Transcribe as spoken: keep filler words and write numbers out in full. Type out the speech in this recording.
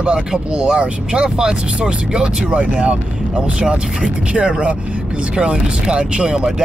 About a couple of hours. I'm trying to find some stores to go to right now. I almost trying not to break the camera because it's currently just kind of chilling on my desk.